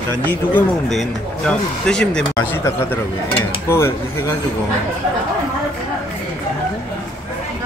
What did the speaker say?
자, 니 두 개 먹으면 되겠네. 자, 드시면 되면 맛있다 하더라고요. 예, 그거 해가지고.